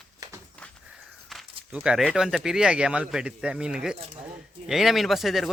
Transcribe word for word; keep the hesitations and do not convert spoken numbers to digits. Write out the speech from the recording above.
ತೂಕ ರೇಟ್ ಅಂತ ಪಿರಿಯಾಗಿ ಮಲ್ಪೆಡಿತ್ತೆ ಮೀನಿಗೆ. ಏನ ಮೀನು ಬಸ್.